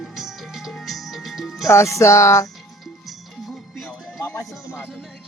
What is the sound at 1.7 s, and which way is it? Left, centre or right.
Speech, left.